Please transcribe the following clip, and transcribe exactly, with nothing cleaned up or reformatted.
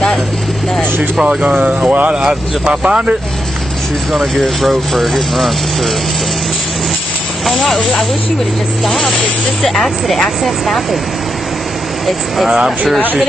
That, that. She's probably gonna. Well, I, I, if I find it, she's gonna get wrote for a hit and run for sure. So. I know. I wish you would have just stopped. It's just an accident. Accidents happen. It's. It's not, I'm sure she's.